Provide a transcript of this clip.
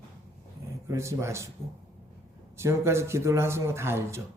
예, 그러지 마시고 지금까지 기도를 하신 거 다 알죠?